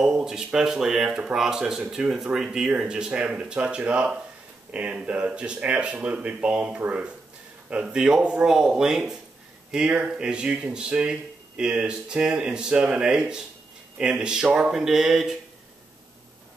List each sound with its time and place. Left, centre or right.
0.0 s speech: centre
7.8 s speech: centre